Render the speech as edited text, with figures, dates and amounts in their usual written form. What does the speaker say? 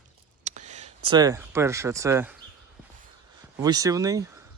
Це перше, це висівний.